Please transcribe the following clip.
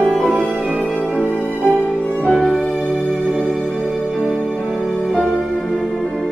(no speech)